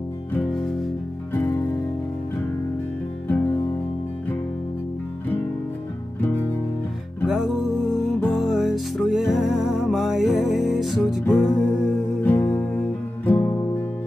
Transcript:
В голубой струе моей судьбы.